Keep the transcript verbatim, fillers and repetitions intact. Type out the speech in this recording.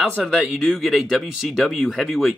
Outside of that, you do get a W C W Heavyweight